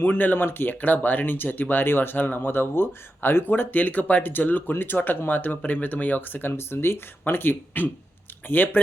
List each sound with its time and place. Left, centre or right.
0.0 s speech: left